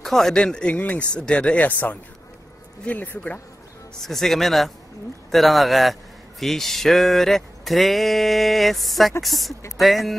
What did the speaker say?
Hva er din yndlings-DDE-sang? Ville fugler. Skal jeg si hva min er? Det er den derre: Vi kjører 3-6, den.